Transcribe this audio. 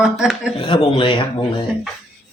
เออวงเลยครับ วงเลย